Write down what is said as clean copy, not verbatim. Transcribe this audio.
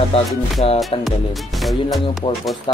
Bago nyo siya tanggalin. So yun lang yung purpose.